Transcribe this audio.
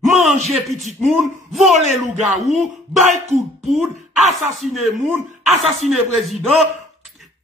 Manger petit moun, voler loup-garou, bay coup de poudre, assassiner moun, assassiner président.